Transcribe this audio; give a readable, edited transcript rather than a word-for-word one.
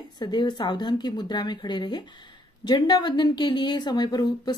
सदैव सावधान की मुद्रा में खड़े रहे। झंडा वंदन के लिए समय पर।